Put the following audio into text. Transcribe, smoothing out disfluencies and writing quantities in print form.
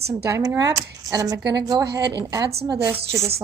Some diamond wrap, and I'm going to go ahead and add some of this to this.